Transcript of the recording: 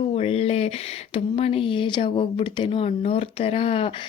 ಒಳ್ಳೆ ತುಂಬಾ ಏಜ್ ಆಗೋಗ್ಬಿಡ್ತೇನೋ ಅನ್ನೋರ ಥರ.